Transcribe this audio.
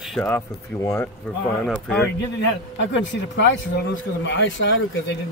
Shop if you want for fun up here. I couldn't see the prices on those because of my eyesight or because they didn't.